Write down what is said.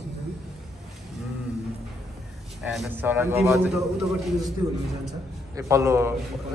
End सडक। उतापट्टिको जस्तै हुन जान्छ। ए, पल्लो।